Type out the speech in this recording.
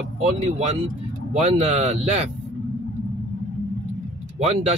Only one left. 1-